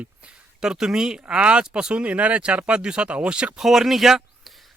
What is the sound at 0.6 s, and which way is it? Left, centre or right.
Speech, centre.